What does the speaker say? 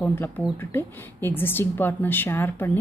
அக்கௌண்ட்டில் போட்டுட்டு existing partner share பண்ணி.